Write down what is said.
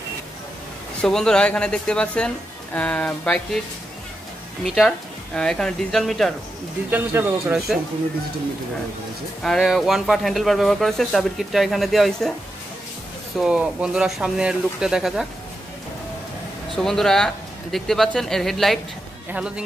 So বন্ধুরা, এখানে দেখতে পাচ্ছেন বাইকটির মিটার, এখানে digital meter ব্যবহার করা হয়েছে, সম্পূর্ণ ডিজিটাল মিটার ব্যবহার করা হয়েছে। আর one part handle বার ব্যবহার করা হয়েছে। চাবির কিটটা এখানে দেওয়া হয়েছে। সো বন্ধুরা, সামনের লুকটা দেখা যাক। সো বন্ধুরা, দেখতে পাচ্ছেন এর হেডলাইট হ্যালোজিং।